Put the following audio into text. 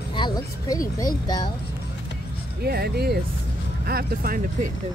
That looks pretty big though. Yeah, it is. I have to find the